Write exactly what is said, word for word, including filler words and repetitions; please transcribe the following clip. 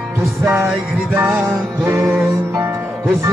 Tu stai gridando così.